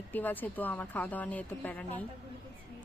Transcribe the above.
Active আছে, তো আমার খাওয়া দাওয়া নিয়ে তো প্যারা নেই।